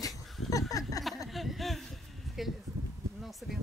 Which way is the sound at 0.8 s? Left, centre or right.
Left.